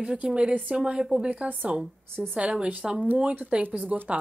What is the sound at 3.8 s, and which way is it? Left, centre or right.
Speech, right.